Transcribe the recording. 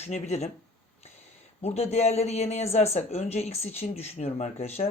Düşünebilirim. Burada değerleri yerine yazarsak önce x için düşünüyorum arkadaşlar.